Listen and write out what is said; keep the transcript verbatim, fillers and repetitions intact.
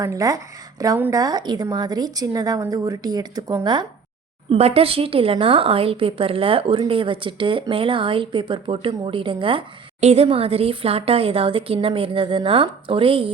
பண்ணல, ரவுண்டாக இது மாதிரி சின்னதாக வந்து உருட்டி எடுத்துக்கோங்க. பட்டர் ஷீட் இல்லைனா ஆயில் பேப்பரில் உருண்டையை வச்சுட்டு மேலே ஆயில் பேப்பர் போட்டு மூடிடுங்க. இது மாதிரி ஃப்ளாட்டாக ஏதாவது கிண்ணம் இருந்ததுன்னா ஒரே.